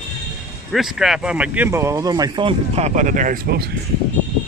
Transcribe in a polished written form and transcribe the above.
Wrist strap on my gimbal, although my phone could pop out of there, I suppose.